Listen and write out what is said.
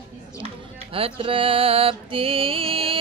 Trepti.